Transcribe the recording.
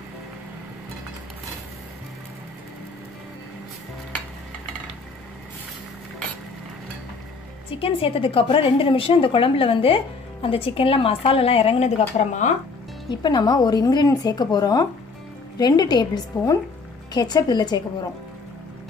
Chicken சேர்த்ததுக்கப்புறம் 2 நிமிஷம் இந்த குழம்புல வந்து அந்த சிக்கனில் மசாலாலாம் இறங்குனதுக்கு அப்புறமா இப்போ நம்ம ஒரு இன்க்ரீடியன்ட் சேர்க்க போகிறோம். 2 table spoon ketchup இதில் சேர்க்க போகிறோம்.